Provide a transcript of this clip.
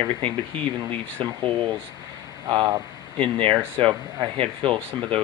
Everything, but he even leaves some holes in there, so I had to fill some of those.